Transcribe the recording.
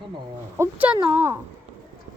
없잖아.